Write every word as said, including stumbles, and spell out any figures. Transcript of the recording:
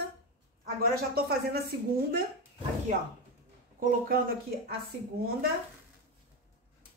Agora já tô fazendo a segunda, aqui, ó. Colocando aqui a segunda.